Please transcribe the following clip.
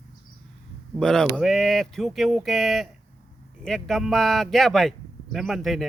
બરાબર. હવે થયું કેવું કે એક ગામમાં ગયા ભાઈ મહેમાન થઈને.